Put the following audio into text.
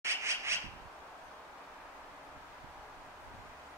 (no speech)